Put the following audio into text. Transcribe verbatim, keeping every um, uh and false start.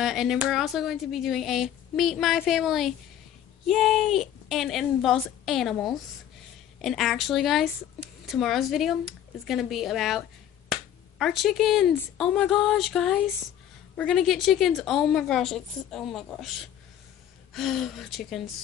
Uh, and then we're also going to be doing a Meet My Family. Yay! And it involves animals. And actually, guys, tomorrow's video is gonna be about our chickens. Oh my gosh, guys. We're gonna get chickens. Oh my gosh. It's, oh my gosh. Chickens.